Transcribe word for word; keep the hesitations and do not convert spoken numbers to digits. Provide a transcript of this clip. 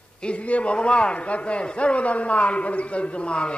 इसलिए भगवान कहते हैं सर्वधर्मान परित्यज्य मामे।